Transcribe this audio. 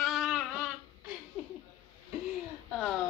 Oh.